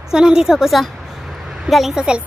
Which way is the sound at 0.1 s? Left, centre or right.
Centre.